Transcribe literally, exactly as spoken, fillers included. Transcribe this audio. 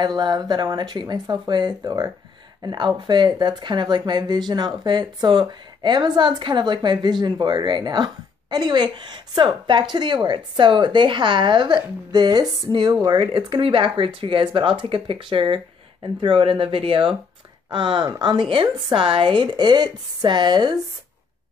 I love that I wanna treat myself with, or an outfit that's kind of like my vision outfit. So Amazon's kind of like my vision board right now. Anyway, so back to the awards. So they have this new award. It's gonna be backwards for you guys, but I'll take a picture and throw it in the video. Um, on the inside, it says,